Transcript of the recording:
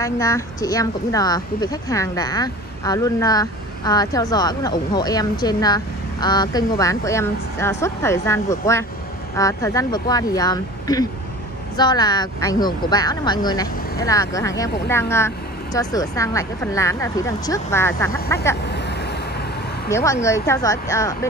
Anh chị em cũng như là quý vị khách hàng đã luôn theo dõi cũng là ủng hộ em trên kênh mua bán của em suốt thời gian vừa qua. Thời gian vừa qua thì do là ảnh hưởng của bão này mọi người này, nên là cửa hàng em cũng đang cho sửa sang lại cái phần lán ở phía đằng trước và sàn hatchback ạ. Nếu mọi người theo dõi bên